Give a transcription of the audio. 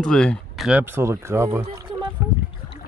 Andere Krebs oder Krabbe.